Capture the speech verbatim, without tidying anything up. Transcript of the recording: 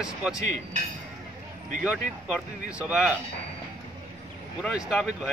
त्यसपछि विघटित प्रतिनिधि सभा पुनर्स्थापित भए।